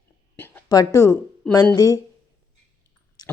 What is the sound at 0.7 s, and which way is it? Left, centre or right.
A woman's voice, left.